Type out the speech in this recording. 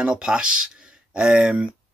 Pass.